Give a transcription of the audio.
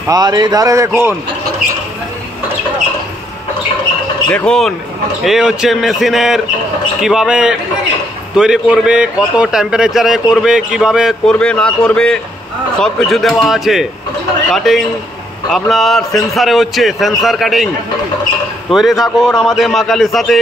আর এই ধারে দেখুন, দেখুন এই হচ্ছে মেশিনের কিভাবে তৈরি করবে, কত টেম্পারেচারে করবে, কিভাবে করবে না করবে সব কিছু দেওয়া আছে। কাটিং আপনার সেন্সারে হচ্ছে, সেন্সার কাটিং। তৈরি থাকুন আমাদের মা কালীর সাথে।